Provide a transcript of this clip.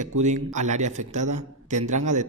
Acuden al área afectada tendrán a.